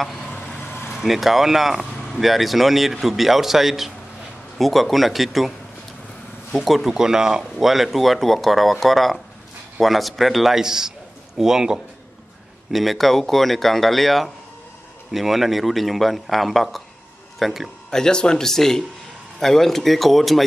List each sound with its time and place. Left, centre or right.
0.5 s vehicle: left
0.9 s speech: centre
6.5 s speech: centre
12.7 s speech: centre
17.9 s speech: centre